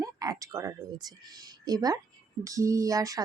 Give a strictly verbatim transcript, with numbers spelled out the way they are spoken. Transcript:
Add করা রয়েছে। এবার ঘি আর।